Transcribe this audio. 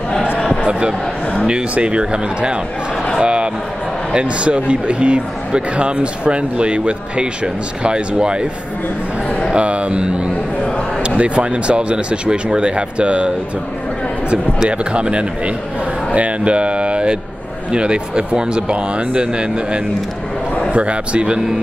Of the new savior coming to town. And so he becomes friendly with Patience, Kai's wife. They find themselves in a situation where they have to they have a common enemy, and it forms a bond, and perhaps even.